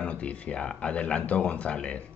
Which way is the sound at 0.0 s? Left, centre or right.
Left.